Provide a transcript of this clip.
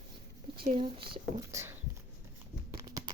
Потерявся. От.